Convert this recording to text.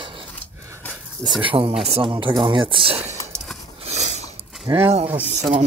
Ist hier schon mal Sonnenuntergang jetzt. Ja, aber es ist immer